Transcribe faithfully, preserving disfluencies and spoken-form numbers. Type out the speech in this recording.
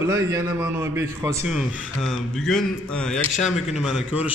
Bilan yana man Oybek Qosimov. Bugun yakshanba kuni mana ko'rish.